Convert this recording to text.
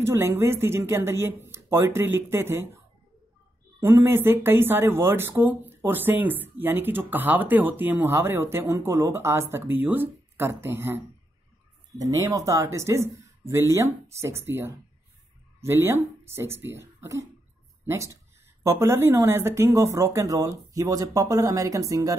जो लैंग्वेज थी जिनके अंदर ये पोइट्री लिखते थे, उनमें से कई सारे वर्ड्स को और सेइंग्स यानी कि जो कहावतें होती हैं, मुहावरे होते हैं, उनको लोग आज तक भी यूज करते हैं। The name of the artist is William Shakespeare. William Shakespeare. Okay, next, popularly known as the king of rock and roll, he was a popular American singer.